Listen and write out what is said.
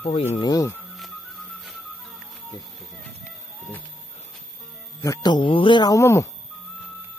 Oh, ini. Oke. Ya tore ra umum.